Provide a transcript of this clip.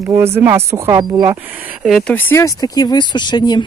Бо зима суха була, то всі ось такі висушені.